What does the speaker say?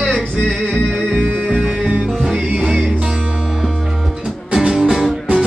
Exit, please.